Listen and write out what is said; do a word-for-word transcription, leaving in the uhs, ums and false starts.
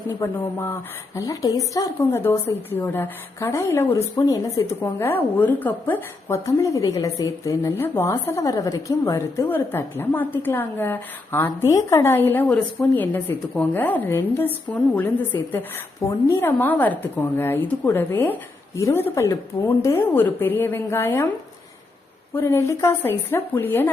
சட்னி பண்ணுவோமா? நல்லா டேஸ்டா இருக்குங்க தோசை இட்லியோட. கடாயில ஒரு ஸ்பூன் எண்ணெய் சேர்த்துக்கோங்க. ஒரு கப்பு கொத்தமல்லி விதைகளை சேர்த்து நல்லா வாசனை வர வரைக்கும் வறுத்து ஒரு தட்டில் மாத்திக்கலாங்க. அதே கடாயில ஒரு ஸ்பூன் எண்ணெய் சேர்த்துக்கோங்க. ரெண்டு ஸ்பூன் உளுந்து சேர்த்து பொன்னிறமா வறுத்துக்கோங்க. இது கூடவே இருபது பல்லு பூண்டு, ஒரு பெரிய வெங்காயம், ஒரு நெல்லிக்காய் சைஸ்ல புளிய.